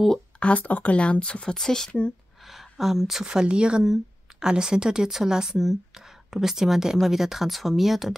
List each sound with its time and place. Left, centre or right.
0.4 s speech: left; by 1.9 s centre
2.4 s a woman's voice: centre